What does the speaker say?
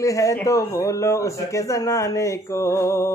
है तो बोलो उसके जनाने को।